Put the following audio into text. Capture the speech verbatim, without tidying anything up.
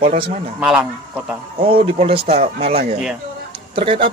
Polres mana? Malang Kota. Oh, di Polresta Malang ya? Iya. Terkait apa?